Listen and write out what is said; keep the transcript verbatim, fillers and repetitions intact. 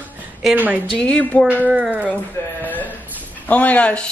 In my Jeep world. Oh my gosh.